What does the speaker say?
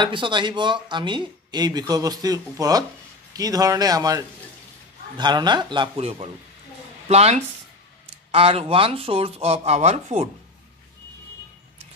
তাৰপিছত আহিব আমি এই বিষয়বস্তুৰ ওপৰত কি ধৰণে আমাৰ ধাৰণা লাভ কৰিব পাৰোঁ। Plants are one source of our food.